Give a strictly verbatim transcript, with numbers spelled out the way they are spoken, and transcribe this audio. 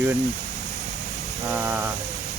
ยืน อ่า